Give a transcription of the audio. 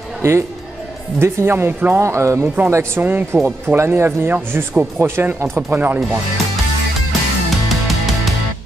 Et définir mon plan d'action pour l'année à venir jusqu'au prochain Entrepreneur Libre.